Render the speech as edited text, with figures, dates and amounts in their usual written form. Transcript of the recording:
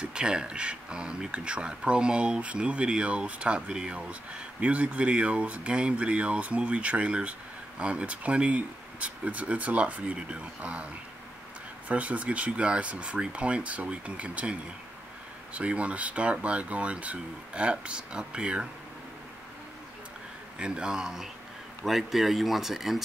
Cash. You can try promos, new videos, top videos, music videos, game videos, movie trailers. It's plenty. It's a lot for you to do. First, let's get you guys some free points so we can continue. So you want to start by going to apps up here, and right there you want to enter.